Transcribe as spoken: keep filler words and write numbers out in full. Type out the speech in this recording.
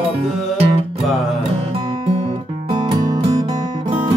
Of the vine.